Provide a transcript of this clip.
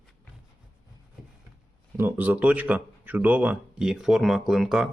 Ну, заточка чудова і форма клинка.